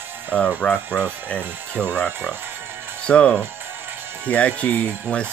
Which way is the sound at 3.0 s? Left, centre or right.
Centre.